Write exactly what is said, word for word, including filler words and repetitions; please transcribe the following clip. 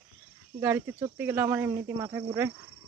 গাড়িতে চড়তে গেলে আমার এমনিতেই মাথা ঘুরে।